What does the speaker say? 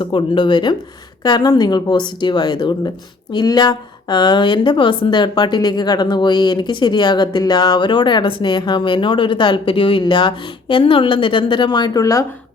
കൊണ്ടുവരും. കാരണം നിങ്ങൾ പോസിറ്റീവ് ആയതുകൊണ്ട്. ഇല്ല, എന്റെ പേഴ്സൺ തേർഡ് പാർട്ടിയിലേക്ക് കടന്നുപോയി, എനിക്ക് ശരിയാകത്തില്ല, അവരോടാണ് സ്നേഹം, എന്നോടൊരു താല്പര്യവും ഇല്ല എന്നുള്ള നിരന്തരമായിട്ടുള്ള